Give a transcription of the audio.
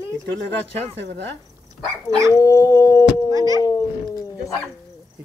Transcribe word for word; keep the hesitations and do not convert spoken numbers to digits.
Y tú le das chance, ¿verdad? Oh.